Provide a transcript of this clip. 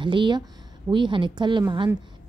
الأهلية، وهنتكلم عن.